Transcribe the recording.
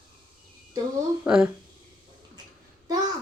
2. ആ.